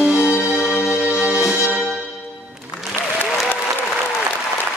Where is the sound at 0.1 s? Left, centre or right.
Left.